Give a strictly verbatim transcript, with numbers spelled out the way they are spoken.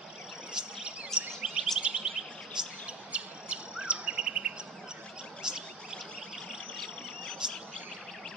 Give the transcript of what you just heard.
(no speech)